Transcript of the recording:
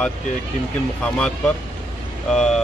के किन किन मुकामात पर।